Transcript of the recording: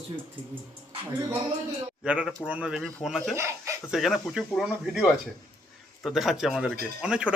যেটা একটা পুরোনো রেমি ফোন আছে, তো সেখানে প্রচুর পুরোনো ভিডিও আছে, তো দেখাচ্ছি আমাদেরকে। অনেক ছোট।